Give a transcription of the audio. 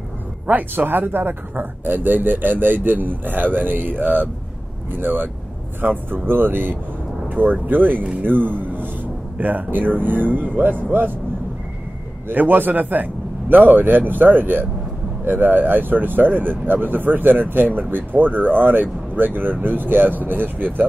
Right. So how did that occur? And they didn't have any, a comfortability toward doing news interviews. What? It wasn't a thing. No, it hadn't started yet. And I sort of started it. I was the first entertainment reporter on a regular newscast in the history of television.